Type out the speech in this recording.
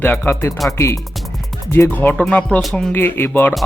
দেখাতে থাকে। যে ঘটনা প্রসঙ্গে এবার।